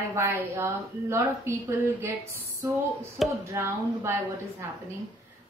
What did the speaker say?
Why? A lot of people get so drowned by what is happening.